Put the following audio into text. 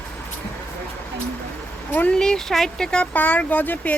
Only 60 টাকা পার গজে পেয়ে।